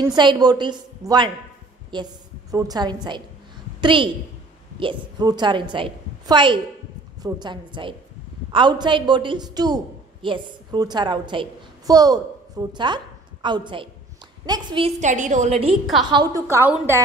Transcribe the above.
Inside bottles 1. Yes, fruits are inside. 3. Yes, fruits are inside. 5. Fruits are inside. Outside bottles 2. Yes, fruits are outside. 4. Fruits are outside. Next, we studied already how to count.